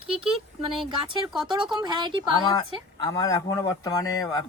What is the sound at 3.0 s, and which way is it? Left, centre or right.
Speech, centre.